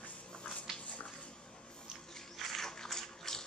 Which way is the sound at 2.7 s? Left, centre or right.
Centre.